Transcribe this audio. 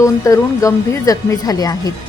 दोन तरुण गंभीर जखमी झाले आहेत.